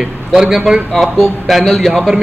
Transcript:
For example आपको panel यहाँ पर।